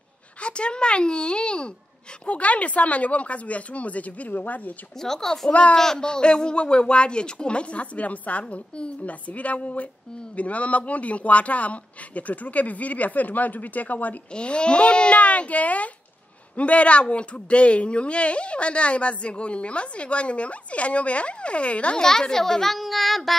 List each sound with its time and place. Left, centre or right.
0.4 s speech: left
5.0 s a woman's voice: centre
5.5 s speech: left
5.8 s speech: centre; by 14.1 s left
14.3 s speech: left
22.0 s a child's voice: centre